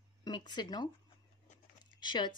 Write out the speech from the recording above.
Mixed, no shirts.